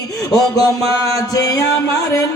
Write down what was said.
ও গো মা যে আমার।